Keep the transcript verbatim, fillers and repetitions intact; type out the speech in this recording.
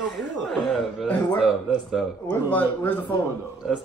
Yeah, bro, that's Where- tough. That's tough. Where's my? Where's the phone though? That's